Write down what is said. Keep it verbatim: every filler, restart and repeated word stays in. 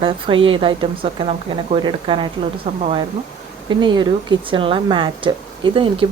Fry ചെയ്ത ഐറ്റംസൊക്കെ നമുക്കിങ്ങനെ കോരിയെടുക്കാനായിട്ടുള്ളൊരു സംഭവമായിരുന്നു. പിന്നെ ഈ ഒരു കിച്ചണിലെ മാറ്റ്, ഇത് എനിക്ക്.